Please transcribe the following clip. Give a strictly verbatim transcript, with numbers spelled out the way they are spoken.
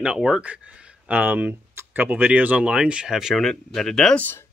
Not work. Um, a couple videos online have shown it that it does.